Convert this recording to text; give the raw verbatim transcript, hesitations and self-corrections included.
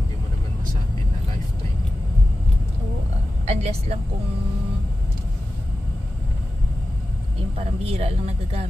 Hindi mo naman masabi na lifetime. Oo, ah. Unless lang kung yung parang bihira lang nagagamit.